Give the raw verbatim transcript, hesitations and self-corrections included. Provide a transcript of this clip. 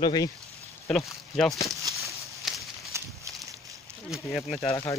चलो भाई चलो जाओ, ये अपना चारा खा रही।